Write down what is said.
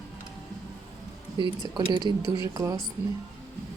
Дивіться, кольори дуже класні.